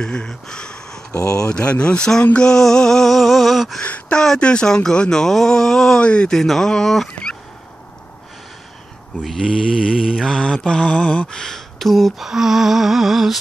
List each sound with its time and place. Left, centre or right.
0.0 s speech: centre
1.1 s speech: left
1.4 s mantra: centre
2.3 s a sound: centre
3.8 s a sound: left
4.2 s speech: centre
5.9 s speech: left
6.3 s speech: centre
7.1 s fowl: centre
10.2 s mantra: centre
12.3 s humming: centre